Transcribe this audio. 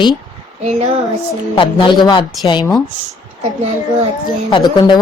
రెండవ వచనం. 14వ అధ్యాయము. 14వ అధ్యాయం. 11వ.